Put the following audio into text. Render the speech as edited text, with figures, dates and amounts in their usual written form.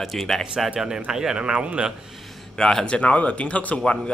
Truyền đạt sao cho anh em thấy là nó nóng nữa. Rồi Thịnh sẽ nói về kiến thức xung quanh.